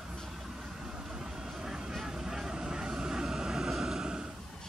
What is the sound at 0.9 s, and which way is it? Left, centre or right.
Vehicle, centre.